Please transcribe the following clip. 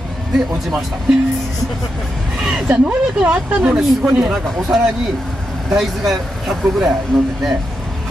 で落ちました。じゃあ能力はあったのに。もうね、すごいよ。なんかお皿に大豆が100個ぐらい乗ってて。